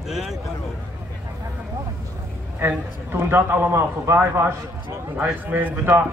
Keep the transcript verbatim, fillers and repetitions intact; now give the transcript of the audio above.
En toen dat allemaal voorbij was, toen heeft men bedacht.